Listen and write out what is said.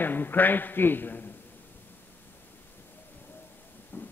Christ Jesus.